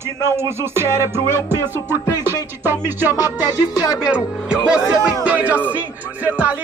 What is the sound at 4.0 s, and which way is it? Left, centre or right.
Speech, centre.